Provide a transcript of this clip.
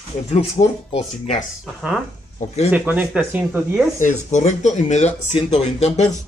En flux core o sin gas. Ajá. Okay. Se conecta a 110. Es correcto y me da 120 amperes.